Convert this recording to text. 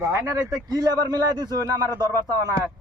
আইনার এতে কি লেবার মিলাই দিছুন, আমার দরবার চাওয়া নাই।